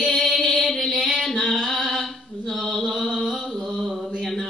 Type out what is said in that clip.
Лена золобина.